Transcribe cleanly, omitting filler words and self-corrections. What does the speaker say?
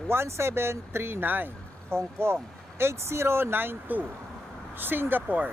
1739, Hong Kong. 8092, Singapore.